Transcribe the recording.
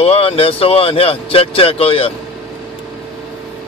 One, that's the one, yeah. Check, check, oh yeah.